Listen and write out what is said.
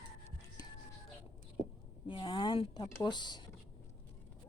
Yan. Tapos,